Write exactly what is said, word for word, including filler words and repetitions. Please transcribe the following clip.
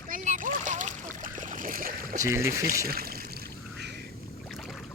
Jellyfish oh.